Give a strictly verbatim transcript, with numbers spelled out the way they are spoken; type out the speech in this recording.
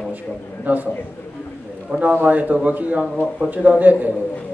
申し込みの皆様、お名前とご祈願をこちらで、えー。